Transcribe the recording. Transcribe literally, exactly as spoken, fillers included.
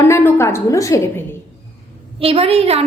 অন্যান্য কাজগুলো সেরে ফেলি। এবার এই রান্না।